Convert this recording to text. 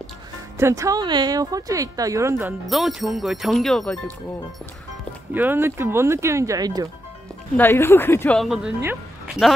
전 처음에 호주에 있다 이런 데 왔는데 너무 좋은 거예요. 정겨워가지고. 이런 느낌 뭔 느낌인지 알죠? 나 이런 거 좋아하거든요? 나.